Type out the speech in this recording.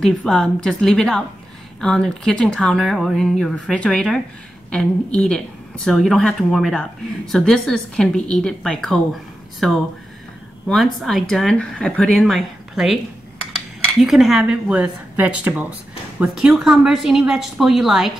Just leave it out on the kitchen counter or in your refrigerator and eat it. So you don't have to warm it up. So this can be eaten by cold. So once I done, I put in my plate. You can have it with vegetables, with cucumbers, any vegetable you like.